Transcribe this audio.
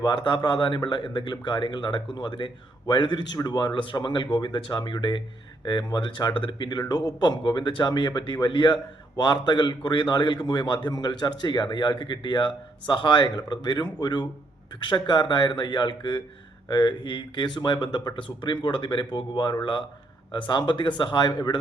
വാർത്താ പ്രാധാന്യമുള്ള എന്തെങ്കിലും കാര്യങ്ങൾ നടക്കുന്നു, അതിനെ വഴിതിരിച്ചു വിടുവാനുള്ള ശ്രമങ്ങൾ ഗോവിന്ദചാമിയുടെ മതിൽച്ചാട്ടത്തിന് പിന്നിലുണ്ടോ? ഒപ്പം ഗോവിന്ദചാമിയെ പറ്റി വലിയ വാർത്തകൾ കുറേ നാളുകൾക്ക് മുമ്പേ മാധ്യമങ്ങൾ ചർച്ച ചെയ്യുകയാണ്. ഇയാൾക്ക് കിട്ടിയ സഹായങ്ങൾ, വെറും ഒരു ഭിക്ഷക്കാരനായിരുന്ന ഇയാൾക്ക് ഈ കേസുമായി ബന്ധപ്പെട്ട് സുപ്രീം കോടതി വരെ പോകുവാനുള്ള സാമ്പത്തിക സഹായം എവിടെ